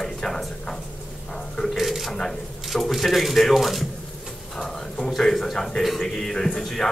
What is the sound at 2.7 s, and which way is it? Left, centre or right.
A man's voice, centre.